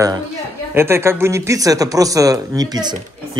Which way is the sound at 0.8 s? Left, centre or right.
Right.